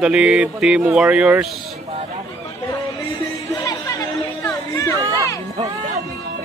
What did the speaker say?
The lead, Team Warriors.